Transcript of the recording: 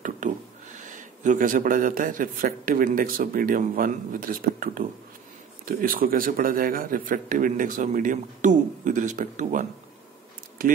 To 2। इसको कैसे पढ़ा जाता है? Refractive index of medium 1 with respect to 2। तो इसको कैसे पढ़ा जाएगा? Refractive index of medium 2 with respect to 1।